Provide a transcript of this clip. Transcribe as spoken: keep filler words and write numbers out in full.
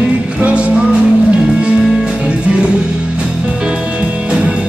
Close on the heels, but if you.